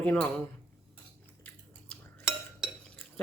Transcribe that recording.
พี่น้อง